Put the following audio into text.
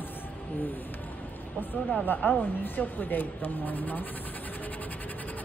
お空は青2色でいいと思います。